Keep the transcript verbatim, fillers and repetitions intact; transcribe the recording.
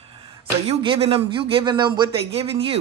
So you giving them, you giving them what they giving you.